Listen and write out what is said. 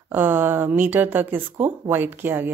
Metre तक इसको wide किया गया।